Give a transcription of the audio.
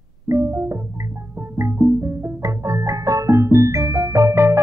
(no speech)